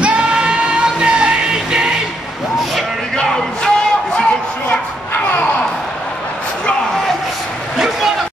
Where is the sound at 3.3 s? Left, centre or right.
Centre.